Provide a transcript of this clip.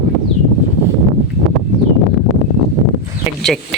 Exact.